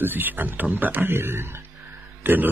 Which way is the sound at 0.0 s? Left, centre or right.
Right.